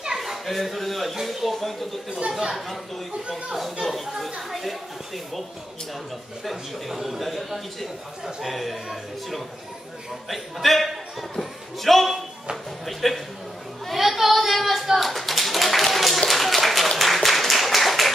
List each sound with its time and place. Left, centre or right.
0.2 s a woman's voice: centre
2.0 s speech: right
3.8 s a woman's voice: centre
6.4 s a woman's voice: centre
10.3 s a man's voice: centre
13.9 s clapping: centre
17.0 s a sound: centre